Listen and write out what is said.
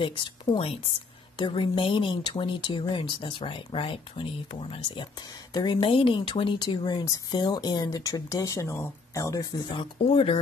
Fixed points. The remaining 22 runes, that's right, right? 24 minus, yeah. The remaining 22 runes fill in the traditional Elder Futhark order